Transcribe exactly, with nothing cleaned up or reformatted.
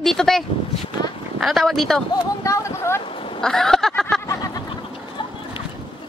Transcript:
Dito, te. Ano tawag dito? Uhong daw, nagkaroon.